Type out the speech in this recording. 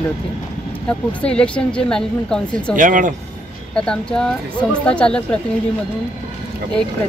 होते. ह्या पुढचं इलेक्शन जे मॅनेजमेंट काउन्सिलचं होतं, त्यात आमच्या संस्थाचालक प्रतिनिधीमधून एक.